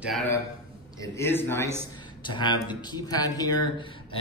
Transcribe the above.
Data. It is nice to have the keypad here.